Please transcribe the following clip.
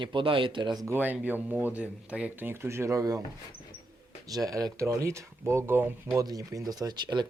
Nie podaję teraz gołębiom młodym, tak jak to niektórzy robią, że elektrolit, bo gołąb młody nie powinien dostać elektrolitu.